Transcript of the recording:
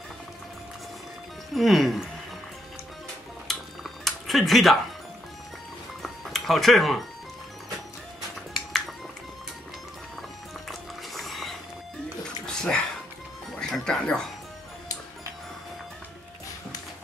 脆脆的，好吃。是，裹上蘸料。